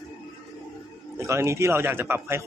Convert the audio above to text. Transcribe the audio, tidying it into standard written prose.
ในกรณีที่เราอยากจะปรับให้